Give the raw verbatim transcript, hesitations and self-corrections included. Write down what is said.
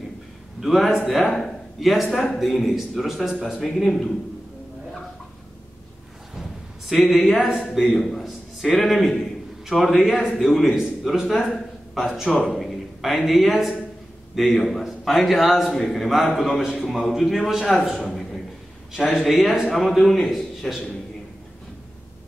دو است، ده ای است، ده نیست، درست است؟ پس می‌گیریم دو. سه دی است، دی هم است، سه را نمی‌گیریم. چهار دی است، دی او نیست، درست است؟ پس چهار می‌گیریم. پنج دی است، دی هم است، پنج حذف می‌کنیم، هر کدامش که موجود می‌باشه حذفشان می‌کنیم. شش دی است اما دی او نیست، شش می‌گیریم.